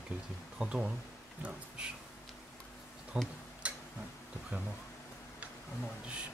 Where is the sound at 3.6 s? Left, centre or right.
Centre.